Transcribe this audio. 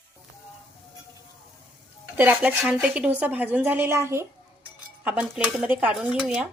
तर आपला छानपैकी डोसा भाजून झालेला आहे. आपण प्लेटमध्ये काढून घेऊया.